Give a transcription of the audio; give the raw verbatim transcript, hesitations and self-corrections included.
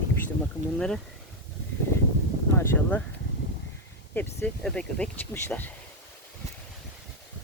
Dikmiştim bakın bunları. Maşallah hepsi öbek öbek çıkmışlar.